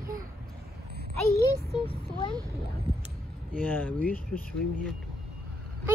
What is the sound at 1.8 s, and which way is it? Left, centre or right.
Speech, centre.